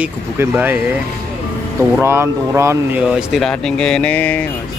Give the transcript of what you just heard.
Iki gubuke mbae. Turun-turun ya istirahat ning kene.